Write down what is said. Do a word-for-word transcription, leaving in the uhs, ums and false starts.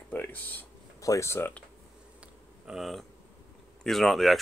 Base playset. Uh, these are not the actual.